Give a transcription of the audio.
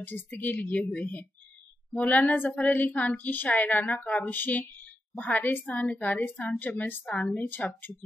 बर्जस्तगी लिए हुए हैं। मौलाना ज़फ़र अली ख़ान की शायराना काविशें बहारिस्तान, निगारिस्तान, चमनिस्तान में छप चुकी।